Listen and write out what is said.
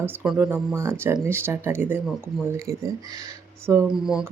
ಹಾಕ್ಸ್ಕೊಂಡು ನಮ್ಮ journey start ಆಗಿದೆ. ಮಗು ಮಲಗಿದೆ. ಸೊ ಮಗು.